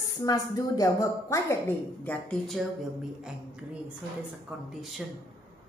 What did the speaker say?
Must do their work quietly. Their teacher will be angry. So there's a condition.